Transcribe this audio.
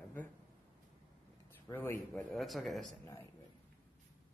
It's really, let's look at this at night.